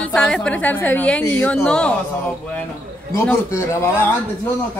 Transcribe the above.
Sabe expresarse bien y yo no. Todos somos buenos. No, pero usted grababa antes, ¿sí o no?